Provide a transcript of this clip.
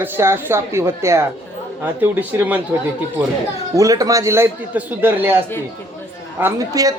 Shoppe होत्या, तेवढी श्रीमंत होती ती पोरगी. उलट माझी लाईफ तिथं सुधारली असती. आम्ही पियत.